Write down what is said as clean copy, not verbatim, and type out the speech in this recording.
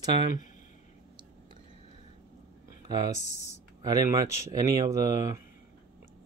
Time. As I didn't match any of the.